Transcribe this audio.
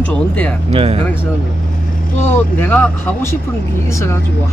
좋은데 네. 편하게 쓰는 거. 또 내가 하고 싶은 게 있어가지고.